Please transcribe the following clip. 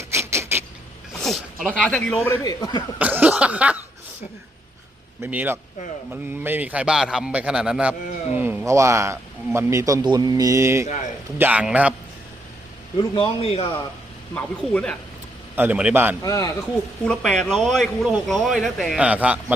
เอาราคาช่างกิโลไปเลยพี่ ไม่มีหรอก เออ มันไม่มีใครบ้าทำไปขนาดนั้นนะครับ เออ เพราะว่ามันมีต้นทุนมี ใช่ ทุกอย่างนะครับ คือลูกน้องนี่ก็เหมาไปคู่แล้วเนี่ย เออเดี๋ยวมาในบ้าน ก็คู่ละ800คู่ละ600แล้วแต่ ครับ